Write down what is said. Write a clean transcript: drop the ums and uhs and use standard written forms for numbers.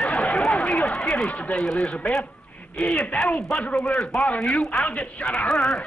You're real skittish today, Elizabeth. If that old buzzard over there's bothering you, I'll get shot of her.